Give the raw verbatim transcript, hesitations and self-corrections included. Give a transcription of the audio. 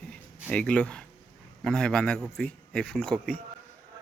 এইগুলো মনে হয় বাঁধাকপি, এই ফুলকপি।